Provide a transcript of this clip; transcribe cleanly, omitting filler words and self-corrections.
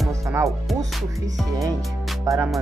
Emocional o suficiente para